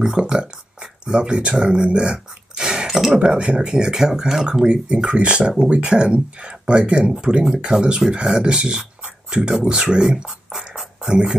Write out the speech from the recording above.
We've got that lovely tone in there. And what about here? How can we increase that? Well, we can by, again, putting the colours we've had. This is 233, and we can